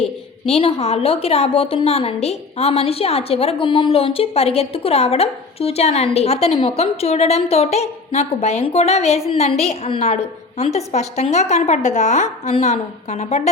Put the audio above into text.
నేను హాల్లోకి రాబోతున్నానండి. ఆ మనిషి ఆ చివర గుమ్మంలోంచి పరిగెత్తుకు రావడం చూచానండి. అతని ముఖం చూడడంతోటే నాకు భయం కూడా వేసిందండి అన్నాడు. అంత స్పష్టంగా కనపడ్డదా? అన్నాను. కనపడ్డదండి.